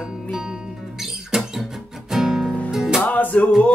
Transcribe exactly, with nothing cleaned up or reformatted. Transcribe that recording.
Mim. Mas eu